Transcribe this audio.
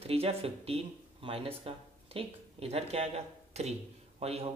3 जा 15 माइनस का, ठीक, इधर क्या आएगा 3 और ये हो।